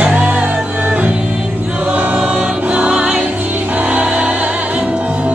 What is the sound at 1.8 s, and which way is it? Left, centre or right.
Choir, right.